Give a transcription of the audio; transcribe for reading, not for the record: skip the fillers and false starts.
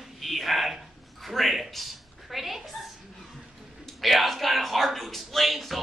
He had critics. Critics? Yeah, it's kind of hard to explain, so